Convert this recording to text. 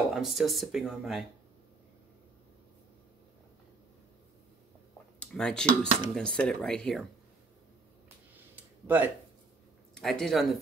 I'm still sipping on my juice. I'm going to set it right here. But I did on the